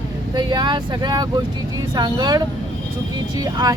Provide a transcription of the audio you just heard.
तर या सगळ्या गोष्टीची सांगड चुकीची आहे.